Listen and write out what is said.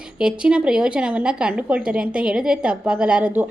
ಹೆಚ್ಚಿನ ಪ್ರಯೋಜನವನ್ನು ಕಂಡುಕೊಳ್ತಾರೆ ಅಂತ ಹೇಳಿದ್ರೆ ತಪ್ಪಾಗಲಾರದು.